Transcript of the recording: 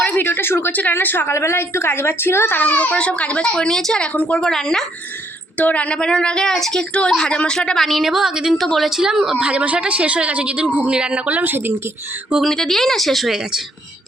ভিডিওটা শুরু করছি, কারণ সকালবেলা একটু কাজ বাজ ছিল, তাড়াহুড়ো করে সব কাজ বাজ করে নিয়েছি। আর এখন করবো রান্না। তো রান্না বান্নার আগে আজকে একটু ওই ভাজা মশলাটা বানিয়ে নেবো। আগের দিন তো বলেছিলাম ভাজা মশলাটা শেষ হয়ে গেছে, যেদিন ঘুগনি রান্না করলাম সেদিনকে ঘুগনিতে দিয়েই না শেষ হয়ে গেছে।